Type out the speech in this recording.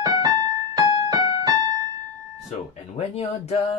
So, and when you're done.